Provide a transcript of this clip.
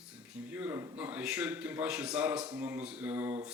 Цим TeamViewer. Ну, а ще тим паче зараз, по-моєму, в